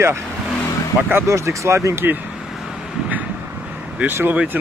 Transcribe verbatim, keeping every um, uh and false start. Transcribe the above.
Пока дождик слабенький, решил выйти.